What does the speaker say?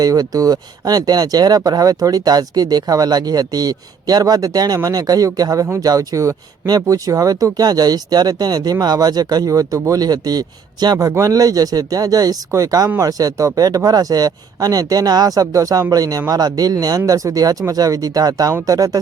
ગયું હતું અને તેના ચહેરા પર હવે થોડી તાજગી દેખાવા લાગી હતી. ત્યારબાદ તેણે મને કહ્યું કે હવે હું જાઉં છું. મેં પૂછ્યું, હવે તું ક્યાં જઈશ? ત્યારે તેણે ધીમા અવાજે કહ્યું હતું, બોલી હતી, જ્યાં ભગવાન લઈ જશે ત્યાં જઈશ, કોઈ કામ મળશે તો પેટ ભરાશે. અને તેના આ શબ્દો સાંભળીને મારા દિલને અંદર સુધી હચમચાવી દીધા હતા. હું તરત જ